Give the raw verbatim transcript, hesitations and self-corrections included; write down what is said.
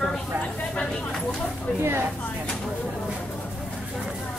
Yeah.